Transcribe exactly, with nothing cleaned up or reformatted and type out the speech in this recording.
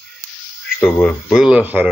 Чтобы было хорошо.